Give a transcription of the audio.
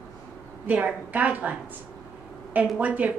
Their guidelines. And what they've